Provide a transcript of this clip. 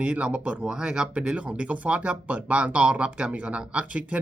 นี้เรามาเปิดหัวให้ครับเป็นในเรื่องของดิกฟอสครับเปิดบ้านต้อนรับการมีกำลังอักชิกเทน